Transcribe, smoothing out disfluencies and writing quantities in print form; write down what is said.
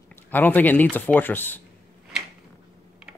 I don't think it needs a fortress.